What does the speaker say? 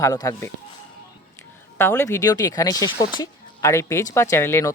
ভালো থাকবে। তাহলে ভিডিওটি এখানেই শেষ করছি। আর এই পেজ বা চ্যানেলে।